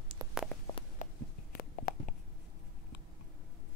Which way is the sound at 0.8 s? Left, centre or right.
Left.